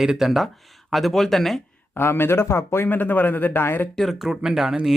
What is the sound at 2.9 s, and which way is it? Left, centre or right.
Speech, left.